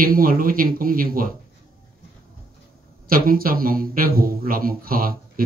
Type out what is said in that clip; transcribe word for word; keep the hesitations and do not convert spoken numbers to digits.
Mua lúa dân công dân hộ cho cũng cho mong đỡ hủ lọ một khò.